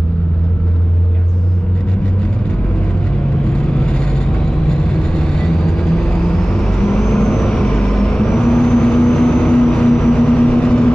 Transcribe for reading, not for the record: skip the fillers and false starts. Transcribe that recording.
Gas.